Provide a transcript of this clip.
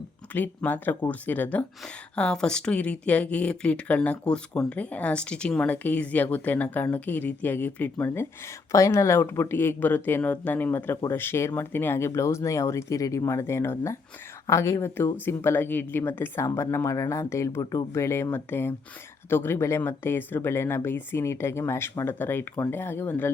Fleet ಮಾತ್ರ ಕೂರಿಸಿರೋದು. First ಈ ರೀತಿಯಾಗಿ ಫ್ಲೀಟ್ಗಳನ್ನ ಕೂರಿಸ್ಕೊಂಡ್ರೆ ಸ್ಟಿಚಿಂಗ್ ಮಾಡೋಕ್ಕೆ ಈಸಿ ಆಗುತ್ತೆ ಅನ್ನೋ ಕಾರಣಕ್ಕೆ ಈ ರೀತಿಯಾಗಿ ಫ್ಲೀಟ್ ಮಾಡಿದೆ. ಫೈನಲ್ ಔಟ್ಪುಟ್ ಹೇಗೆ ಬರುತ್ತೆ ಅನ್ನೋದನ್ನ ನಿಮ್ಮ ಹತ್ರ ಕೂಡ ಶೇರ್ ಮಾಡ್ತೀನಿ. ಹಾಗೆ ಬ್ಲೌಸ್ನ ಯಾವ ರೀತಿ ರೆಡಿ ಮಾಡಿದೆ ಅನ್ನೋದನ್ನ. ಹಾಗೆ ಇವತ್ತು ಸಿಂಪಲಾಗಿ ಇಡ್ಲಿ ಮತ್ತು ಸಾಂಬಾರನ್ನ ಮಾಡೋಣ ಅಂತ ಹೇಳ್ಬಿಟ್ಟು ಬೇಳೆ ಮತ್ತು ತೊಗರಿಬೇಳೆ ಮತ್ತು ಹೆಸರು ಬೇಳೆನ ಬೇಯಿಸಿ ನೀಟಾಗಿ ಮ್ಯಾಶ್ ಮಾಡೋ ಥರ ಇಟ್ಕೊಂಡೆ. ಹಾಗೆ ಒಂದರಲ್ಲಿ.